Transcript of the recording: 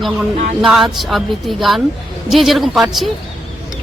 যেমন নাচ, আবৃত্তি, গান, যে যেরকম পারছি।